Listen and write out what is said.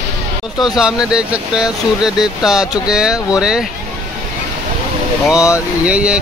दोस्तों सामने देख सकते हैं सूर्य देवता आ चुके हैं वो रे, और यही है।